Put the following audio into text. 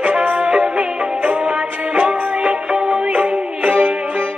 छाँव में दो आत्माएं खोई है।